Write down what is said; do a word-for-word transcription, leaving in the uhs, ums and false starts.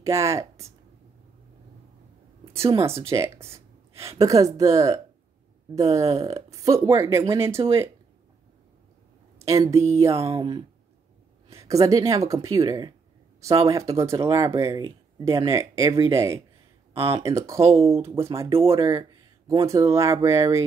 Got two months of checks because the, the footwork that went into it and the, um, 'cause I didn't have a computer, so I would have to go to the library damn near every day, um, in the cold with my daughter, going to the library.